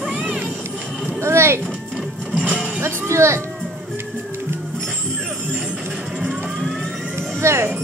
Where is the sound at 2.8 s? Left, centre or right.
Right.